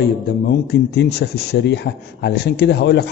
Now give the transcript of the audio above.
طيب ده ممكن تنشف الشريحة، علشان كده هقولك.